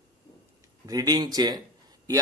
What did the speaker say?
Reading છે. એ.